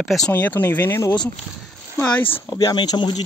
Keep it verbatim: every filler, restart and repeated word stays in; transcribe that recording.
Peçonhento nem venenoso, mas obviamente a mordida.